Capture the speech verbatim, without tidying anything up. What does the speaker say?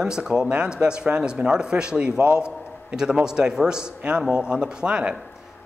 Whimsical, man's best friend has been artificially evolved into the most diverse animal on the planet.